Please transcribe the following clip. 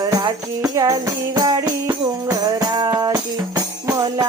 आली गाडी घुंगराची. मला.